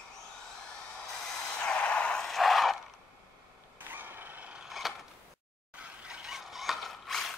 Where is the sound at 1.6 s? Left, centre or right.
Centre.